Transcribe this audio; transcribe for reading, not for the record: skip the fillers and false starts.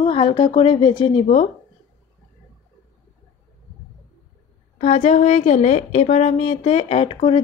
হালকা করে ভেজে নিব। ভাজা হয়ে গেলে এবার আমি এতে অ্যাড করে